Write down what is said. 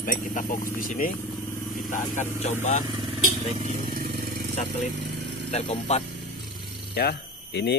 Baik, kita fokus di sini. Kita akan coba tracking satelit Telkom 4. Ya, ini.